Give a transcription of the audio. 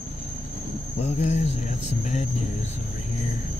Well guys, I got some bad news over here.